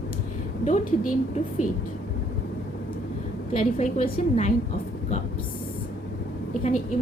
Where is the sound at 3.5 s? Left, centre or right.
Left.